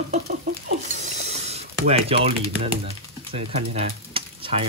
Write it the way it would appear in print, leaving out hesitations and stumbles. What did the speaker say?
外焦里嫩的，这个看起来。